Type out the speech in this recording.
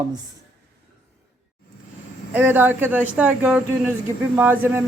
Evet arkadaşlar, gördüğünüz gibi malzememiz.